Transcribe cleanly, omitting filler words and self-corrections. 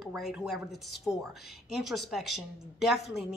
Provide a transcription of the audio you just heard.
Parade, whoever this is for. Introspection definitely.